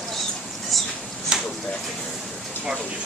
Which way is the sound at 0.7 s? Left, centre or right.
Centre.